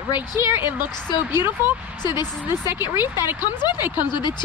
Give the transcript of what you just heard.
Right here, it looks so beautiful. So this is the second wreath that it comes with. It comes with a